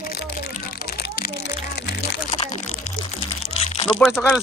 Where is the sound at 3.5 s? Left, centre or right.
Centre.